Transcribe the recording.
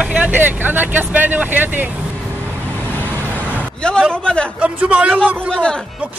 وحياتك أنا كسبانه وحياتك. يلا أبو عباده. ام جمعه، يلا أبو جمعه.